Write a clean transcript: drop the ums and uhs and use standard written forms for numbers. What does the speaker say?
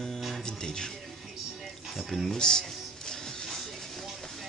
Vintage. Un peu de mousse.